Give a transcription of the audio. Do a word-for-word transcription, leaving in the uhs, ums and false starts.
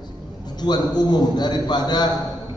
Tujuan umum daripada.